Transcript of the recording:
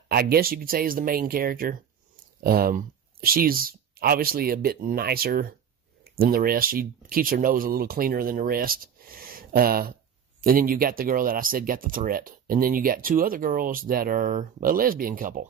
I guess you could say, is the main character. She's obviously a bit nicer than the rest. She keeps her nose a little cleaner than the rest. And then you got the girl that I said got the threat. And then you got two other girls that are a lesbian couple.